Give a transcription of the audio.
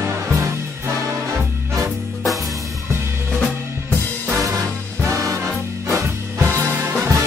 (no speech)